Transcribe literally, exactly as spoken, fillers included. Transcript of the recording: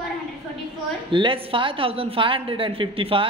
Four hundred forty-four. Less five thousand five hundred and fifty-five.